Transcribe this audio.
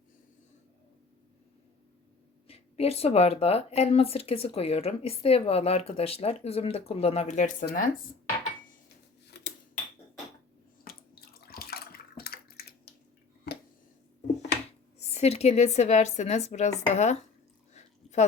Bir su bardağı elma sirkesi koyuyorum. İsteğe bağlı arkadaşlar. Üzüm de kullanabilirsiniz. Sirkeli severseniz biraz daha